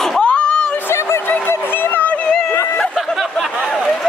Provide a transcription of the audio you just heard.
Oh shit, we're drinking Heem out here!